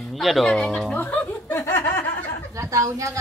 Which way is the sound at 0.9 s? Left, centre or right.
Left.